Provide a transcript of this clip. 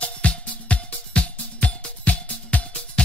(no speech)